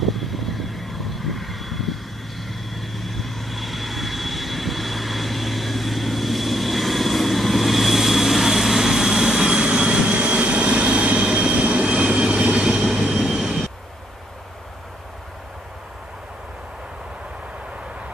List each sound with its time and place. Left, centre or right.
0.0 s vehicle: centre
9.5 s vehicle: right
10.2 s vehicle: right
12.0 s train: right
13.0 s train: centre
13.4 s vehicle: centre